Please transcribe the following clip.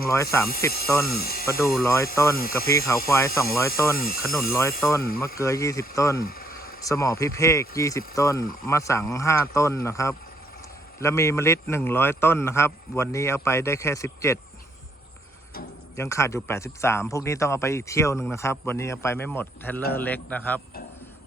130 ต้น ประดู่100ต้น กระพี้ขาวควาย 200 ต้น ขนุน100ต้น มะเกลือ 20 ต้น สมอพิเภก 20 ต้น มะสัง 5 ต้นนะครับ และมีมะลิด100 ต้นนะครับ วันนี้เอาไปได้แค่ 17 ยังขาดอยู่ 83 พวกนี้ต้องเอาไปอีกเที่ยวหนึ่งนะครับ วันนี้เอาไปไม่หมดเทรลเลอร์เล็กนะครับ